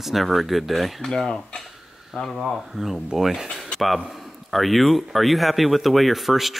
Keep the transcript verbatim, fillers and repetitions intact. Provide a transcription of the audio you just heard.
It's never a good day. No, not at all. Oh boy. Bob, are you are you happy with the way your first